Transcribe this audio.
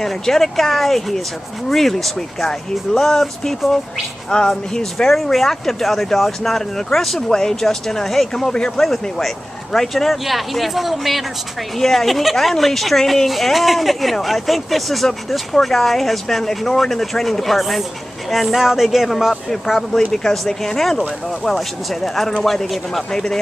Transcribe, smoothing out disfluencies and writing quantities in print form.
Energetic guy. He is a really sweet guy. He loves people. He's very reactive to other dogs, not in an aggressive way, just in a, hey, come over here, play with me way. Right, Jeanette? Yeah, he needs a little manners training. Yeah, and leash training, and, you know, I think this poor guy has been ignored in the training department, and now they gave him up probably because they can't handle him. Well, I shouldn't say that. I don't know why they gave him up. Maybe they